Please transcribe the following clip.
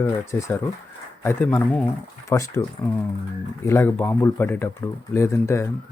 చేశారు. అయితే మనము ఫస్ట్ ఇలాగ బాంబులు పడేటప్పుడు లేదంటే.